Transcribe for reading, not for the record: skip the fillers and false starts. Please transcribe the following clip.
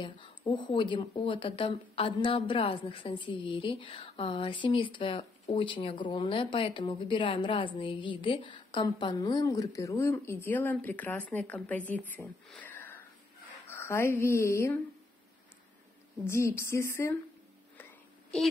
Уходим от однообразных сансевиерий. Семейство очень огромное, поэтому выбираем разные виды, компонуем, группируем и делаем прекрасные композиции. Хавеи, дипсисы и